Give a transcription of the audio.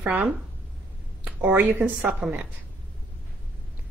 From, or you can supplement.